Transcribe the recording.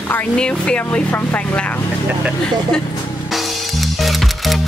Our new family from Panglao.